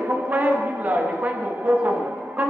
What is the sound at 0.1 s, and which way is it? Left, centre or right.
Speech, right.